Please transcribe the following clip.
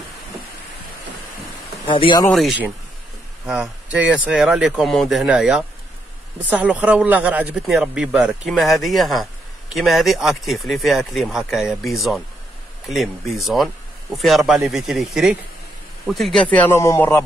هذه l'origine، ها جاية صغيرة، les commandes هنايا، بصح الأخرى والله غير عجبتني، ربي يبارك. كيما هذه، ها كيما هذه active اللي فيها clim هكايا bizone، clim bizone، وفيها أربع les vitres électriques، وتلقى فيها normalement.